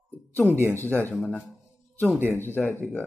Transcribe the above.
重点是在什么呢？重点是在这个。